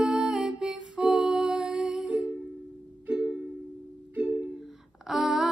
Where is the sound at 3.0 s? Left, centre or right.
Centre.